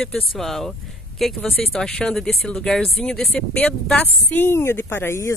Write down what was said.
Pessoal, o que que vocês estão achando desse lugarzinho, desse pedacinho de paraíso?